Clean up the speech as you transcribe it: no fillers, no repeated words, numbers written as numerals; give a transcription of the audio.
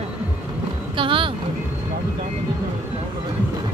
कहाँ?